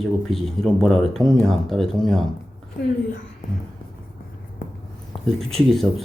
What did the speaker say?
제곱 b지. 이런 뭐라 그래? 동류항. 따라 동류항. 동류항. 그래서 규칙이 있어 없어?